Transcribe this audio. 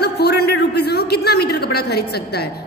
मतलब 400 रुपीज में वो कितना मीटर कपड़ा खरीद सकता है?